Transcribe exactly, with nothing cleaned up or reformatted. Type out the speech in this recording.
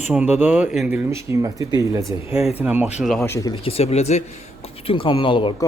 Sonda da endirilmiş qiyməti deyiləcək. Həyətinə maşın rahat şəkildə keçə biləcək. Bütün kommunalı var.